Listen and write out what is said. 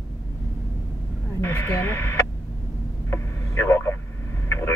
On your scanner. You're welcome.